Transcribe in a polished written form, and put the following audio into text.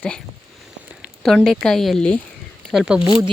ತೊಂಡೆಕಾಯಿಯಲ್ಲಿ ಸ್ವಲ್ಪ ಬೂದಿ.